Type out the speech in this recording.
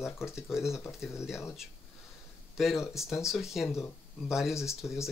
Dar corticoides a partir del día 8. Pero están surgiendo varios estudios de